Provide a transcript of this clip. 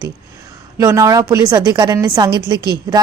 Lonavala police अधिकाऱ्यांनी सांगितले की.